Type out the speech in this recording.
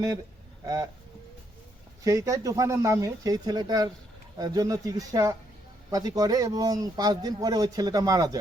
সেইটাই তুফানের নামে সেই ছেলেটার জন্য চিকিৎসা পাতি করে এবং 5 দিন পরে ওই ছেলেটা মারা যায়।